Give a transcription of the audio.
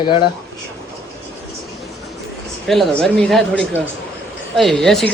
ગાડા. પેલા તો ગરમી થાય થોડીક. એ એસી.